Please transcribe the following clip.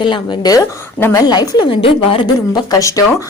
எல்லாம் வந்து நம்ம லைஃப்ல வந்து வாரது ரொம்ப கஷ்டம்.